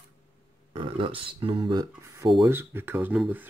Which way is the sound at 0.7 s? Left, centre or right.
Right.